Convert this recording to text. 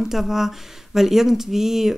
War, weil irgendwie